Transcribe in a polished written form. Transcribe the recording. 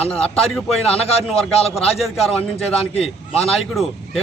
అట్టరిగిపోయిన అణగారిన వర్గాలకు రాజ్యాధికారం అందించేదానికి మా నాయకుడు.